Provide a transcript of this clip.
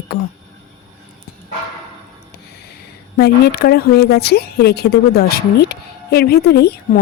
Marinate করা হয়ে গেছে, রেখে দেবো 10 মিনিট। এর ভেতরেই।